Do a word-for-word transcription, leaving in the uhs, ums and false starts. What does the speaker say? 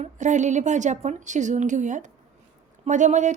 राहिलेली भाजी आपण शिजवून घेऊयात. मध्ये मध्ये.